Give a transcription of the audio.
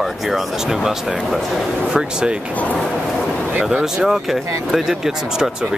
Here on this new Mustang, but frig's sake. Are those? Oh, okay. They did get some struts over